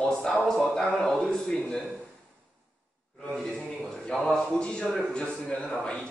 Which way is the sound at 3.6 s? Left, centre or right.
Left.